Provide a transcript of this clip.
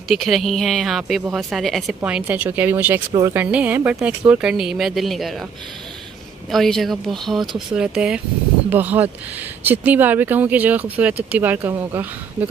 दिख रही हैं। यहाँ पे बहुत सारे ऐसे पॉइंट्स हैं जो कि अभी मुझे एक्सप्लोर करने हैं, बट मैं एक्सप्लोर करनी, मेरा दिल नहीं कर रहा। और ये जगह बहुत खूबसूरत है, बहुत। जितनी बार भी कहूँ कि जगह खूबसूरत, उतनी बार कम होगा।